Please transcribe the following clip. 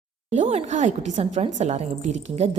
Hello and hi குட்டீஸ் and friends, எல்லாரும் எப்படி இருக்கீங்க?